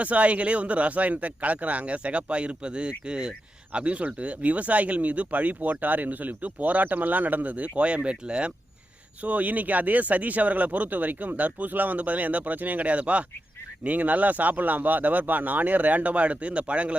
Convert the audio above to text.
விவசாயிகளே வந்து ரசாயனத்தை கலக்கிறாங்க சிகப்பாக இருப்பதுக்கு அப்படின்னு சொல்லிட்டு விவசாயிகள் மீது பழி போட்டார் என்று சொல்லிவிட்டு போராட்டமெல்லாம் நடந்தது கோயம்பேட்டில். ஸோ இன்றைக்கி அதே சதீஷ் அவர்களை பொறுத்த வரைக்கும் தர்பூசெலாம் வந்து பார்த்தீங்கன்னா எந்த பிரச்சனையும் கிடையாதுப்பா, நீங்கள் நல்லா சாப்பிட்லாம்பா, தவறுப்பா, நானே ரேண்டமாக எடுத்து இந்த பழங்களை